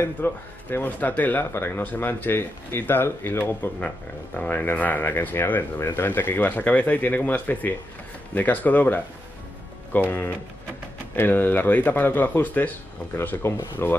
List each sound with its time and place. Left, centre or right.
0.0 s speech: left
3.8 s speech: centre